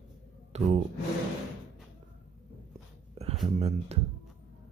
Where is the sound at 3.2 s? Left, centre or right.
Right.